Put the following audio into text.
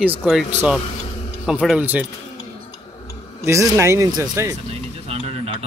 Is quite soft, comfortable seat. This is 9 inches, right? 9 inches, 100 and auto.